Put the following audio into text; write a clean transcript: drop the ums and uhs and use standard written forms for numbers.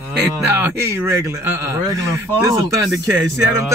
No, he ain't regular. Regular folks. This is a Thundercat. See how them